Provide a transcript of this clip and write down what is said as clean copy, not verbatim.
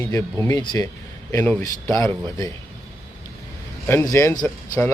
જે ભૂમિ છે એનો વિસ્તાર વધે. અને જૈન.